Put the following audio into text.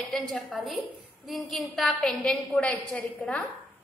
అని చెప్పాలి. దీనికి ఇంత పెండెంట్ కూడా ఇచ్చారు ఇక్కడ.